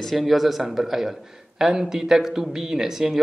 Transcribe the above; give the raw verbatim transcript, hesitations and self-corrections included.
Sen yozasan, bir ayol. Anti taktubina, sen.